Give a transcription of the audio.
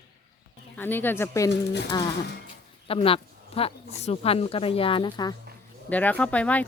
อันนี้ก็จะเป็น ตำหนักพระสุพรรณกัลยานะคะ เดี๋ยวเราเข้าไปไหว้